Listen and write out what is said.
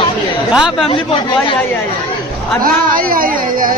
हाँ family photo, आइए आइए आइए। आइए आइए।